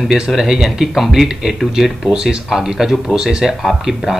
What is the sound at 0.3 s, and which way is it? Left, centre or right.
Speech, centre.